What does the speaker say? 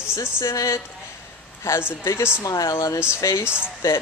Sits in it has the biggest smile on his face that